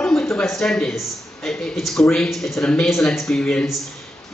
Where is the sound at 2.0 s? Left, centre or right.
Centre.